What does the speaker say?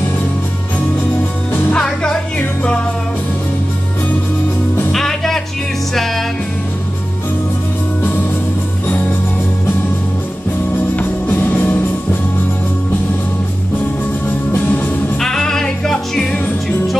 I got you, Mom. I got you, son. I got you to